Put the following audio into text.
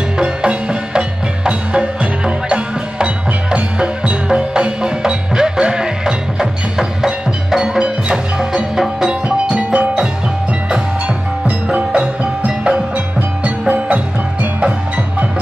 (no speech)